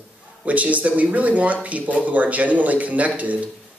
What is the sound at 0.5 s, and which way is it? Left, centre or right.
Speech, right.